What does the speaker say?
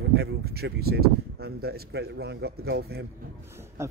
Everyone contributed, and it's great that Ryan got the goal for him.